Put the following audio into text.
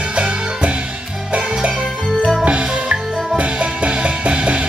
(no speech)